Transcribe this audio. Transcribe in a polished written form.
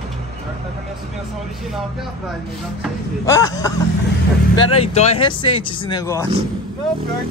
Pior que tá com a minha suspensão original aqui atrás, mas dá pra vocês verem. Pera aí, então é recente esse negócio. Não, pior.